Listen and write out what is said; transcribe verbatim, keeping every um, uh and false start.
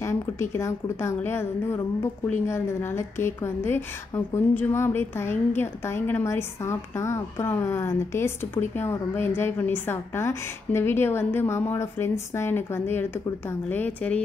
ஷாம் குட்டிக்கு தான் கொடுத்தாங்களே. அது வந்து ரொம்ப கூலிங்காக இருந்ததுனால கேக் வந்து அவன் கொஞ்சமாக அப்படியே தயங்கி தயங்கின மாதிரி சாப்பிட்டான். அப்புறம் அவன் அந்த டேஸ்ட்டு பிடிக்கும், அவன் ரொம்ப என்ஜாய் பண்ணி சாப்பிட்டான். இந்த வீடியோ வந்து மாமாவோட ஃப்ரெண்ட்ஸ் தான் எனக்கு வந்து எடுத்து கொடுத்தாங்களே. சரி.